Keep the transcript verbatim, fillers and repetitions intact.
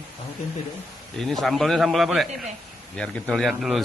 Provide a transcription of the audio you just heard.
Tahu tempe deh. Ini sambalnya sambal apa, Lek? Biar kita lihat dulu.